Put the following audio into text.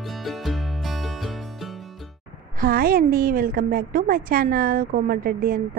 Hi అండి, welcome back to my channel Komatireddy.